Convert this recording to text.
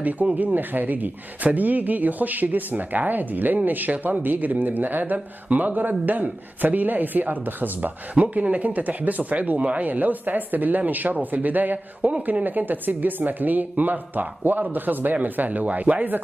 بيكون جن خارجي، فبيجي يخش جسمك عادي، لأن الشيطان بيجري من ابن آدم مجرى الدم، فبيلاقي فيه أرض خصبة. ممكن انك انت تحبسه في عضو معين لو استعذت بالله من شره في البداية، وممكن انك انت تسيب جسمك ليه مرتع وارض خصبة يعمل فيها اللي هو عايزه. وعايزك.